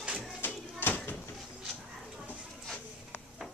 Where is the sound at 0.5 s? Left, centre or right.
Left.